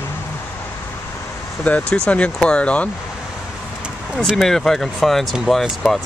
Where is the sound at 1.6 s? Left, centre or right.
Left.